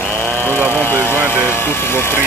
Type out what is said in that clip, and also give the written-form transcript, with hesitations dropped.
Nous avons besoin de toutes vos prières.